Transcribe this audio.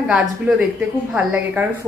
গাছগুলো দেখতে খুব ভালো লাগে, কারণ।